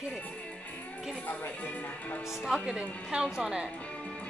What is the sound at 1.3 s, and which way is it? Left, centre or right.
Speech, left.